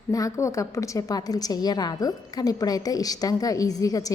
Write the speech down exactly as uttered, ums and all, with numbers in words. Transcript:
నాకు ఒకప్పుడు చపాతీలు చెయ్యరాదు, కానీ ఇప్పుడైతే ఇష్టంగా ఈజీగా.